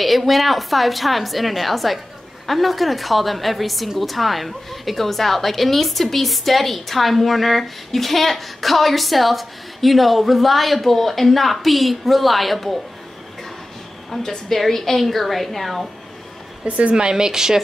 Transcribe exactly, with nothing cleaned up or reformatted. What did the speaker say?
It went out five times, internet. I was like, I'm not gonna call them every single time it goes out. Like, it needs to be steady, Time Warner. You can't call yourself, you know, reliable and not be reliable. Gosh, I'm just very angry right now. This is my makeshift.